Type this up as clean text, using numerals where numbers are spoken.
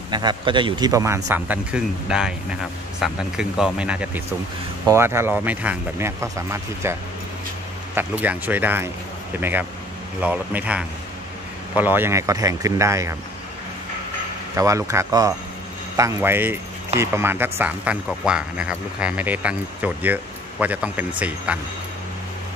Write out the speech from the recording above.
นะครับก็จะอยู่ที่ประมาณ 3 ตันครึ่งได้นะครับ3 ตันครึ่งก็ไม่น่าจะติดซุ้มเพราะว่าถ้าล้อไม่ทางแบบนี้ก็สามารถที่จะ ตัดลูกยางช่วยได้เห็นไหมครับล้อรถไม่ทาง พอล้อยังไงก็แทงขึ้นได้ครับ แต่ว่าลูกค้าก็ ตั้งไว้ที่ประมาณสัก3 ตันกว่าๆนะครับลูกค้าไม่ได้ตั้งโจทย์เยอะว่าจะต้องเป็น4 ตัน